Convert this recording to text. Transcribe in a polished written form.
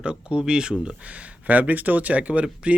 খুবই সুন্দর। ফ্যাব্রিক্সটা হচ্ছে একেবারে।